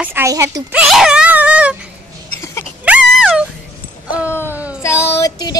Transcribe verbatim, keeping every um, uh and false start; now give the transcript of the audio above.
I have to pay. No! Oh. So today.